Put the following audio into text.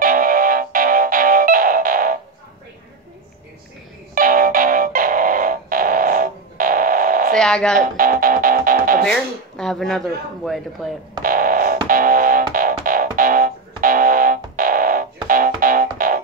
See, I got up here. I have another way to play it.